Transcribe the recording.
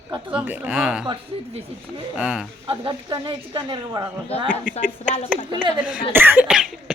కొత్త సంవత్సరం పట్టు చీర తీసిచ్చి అది కట్టుకొని ఇచ్చుకొని తిరగబడకూడదా? సంవత్సరాలు. సిగ్గులేదు నీకు.